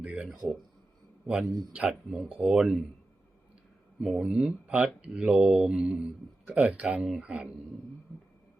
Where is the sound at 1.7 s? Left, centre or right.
Centre.